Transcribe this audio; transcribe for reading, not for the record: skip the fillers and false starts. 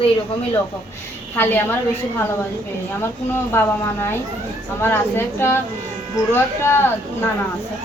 এইরকমই লোক হোক, খালি আমার বেশি ভালোবাসবে। আমার কোনো বাবা মা নাই, আমার আছে একটা বুড়ো একটা নানা আছে।